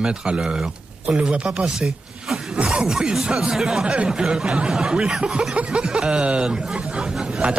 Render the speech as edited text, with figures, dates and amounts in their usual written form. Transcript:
À l'heure. On ne le voit pas passer. Oui, ça c'est vrai que... Oui.